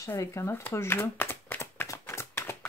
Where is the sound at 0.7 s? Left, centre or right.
Left.